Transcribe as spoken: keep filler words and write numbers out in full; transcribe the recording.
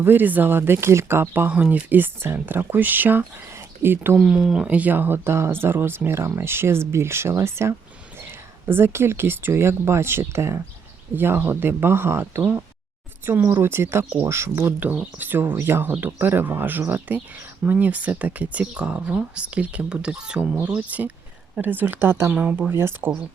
Вирізала декілька пагонів із центра куща, і тому ягода за розмірами ще збільшилася. За кількістю, як бачите, ягоди багато. В цьому році також буду всю ягоду переважувати. Мені все-таки цікаво, скільки буде в цьому році. Результатами обов'язково.